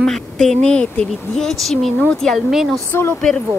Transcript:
Ma tenetevi 10 minuti almeno solo per voi.